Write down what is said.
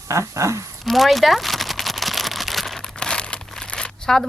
ময়দা, স্বাদ।